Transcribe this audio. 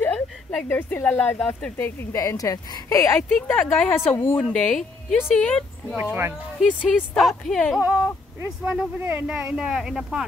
Like they're still alive after taking the entrance. Hey, I think that guy has a wound, eh? You see it? Which one? He's stuck here. Oh, there's one over there in the pond.